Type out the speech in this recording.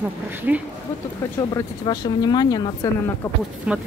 Мы прошли. Вот тут хочу обратить ваше внимание на цены на капусту. Смотрите.